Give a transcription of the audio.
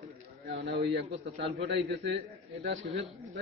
এখন ওই এক বস্তা চাল ফাটাইতেছে, এটা শিবের।